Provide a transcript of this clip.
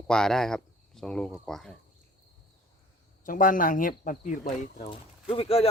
กว่าได้ครับ2 โลกว่า จังบ้านนางเฮ็บมันปีใบเราคือวิก็